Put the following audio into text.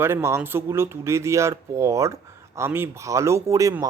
এবারে মাংসগুলো তুলে দেওয়ার পর আমি ভালো করে।